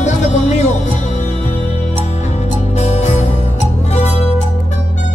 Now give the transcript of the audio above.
Cantando conmigo.